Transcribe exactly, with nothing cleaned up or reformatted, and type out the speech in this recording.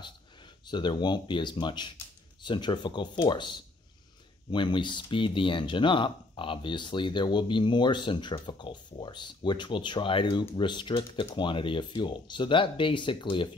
So there won't be as much centrifugal force. When we speed the engine up, obviously there will be more centrifugal force, which will try to restrict the quantity of fuel. So that basically, if